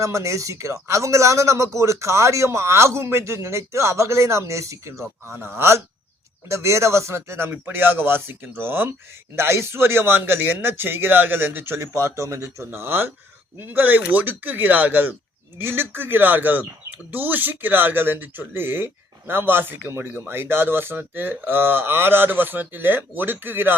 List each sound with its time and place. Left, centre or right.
0.0 s speech: right